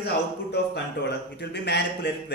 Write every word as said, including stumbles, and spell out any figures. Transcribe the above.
The output of controller? It will be manipulated.